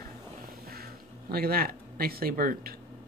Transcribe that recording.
Look at that, nicely burnt.